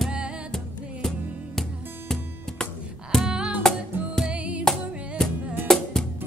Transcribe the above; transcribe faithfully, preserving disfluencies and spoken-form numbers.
Rather be. I would wait forever.